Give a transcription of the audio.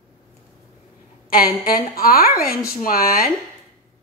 And an orange one.